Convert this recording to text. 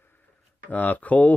Cole